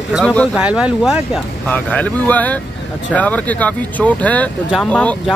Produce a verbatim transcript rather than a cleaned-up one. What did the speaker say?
इसमें कोई घायल वायल हुआ है क्या? हाँ, घायल भी हुआ है। अच्छा। ड्राइवर के काफी चोट है। तो जाम जाम।